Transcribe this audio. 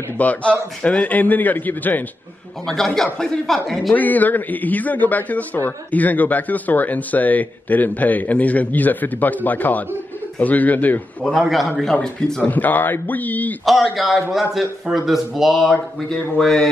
$50. And then you got to keep the change. Oh my God, he got a PlayStation 5 and change? He's going to go back to the store. He's going to go back to the store and say they didn't pay, and he's going to use that $50 to buy COD. That's what he's going to do. Well, now we got Hungry Howie's Pizza. All right, we. All right, guys. Well, that's it for this vlog. We gave away